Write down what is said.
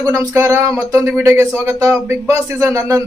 ನಮಸ್ಕಾರ, ಮತ್ತೊಂದು ವಿಡಿಯೋಗೆ ಸ್ವಾಗತ. Big boss season 11.